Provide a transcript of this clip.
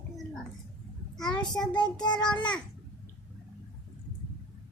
আর সবাই না।